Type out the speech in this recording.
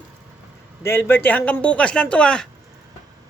Dahil birthday, hanggang bukas lang to ha.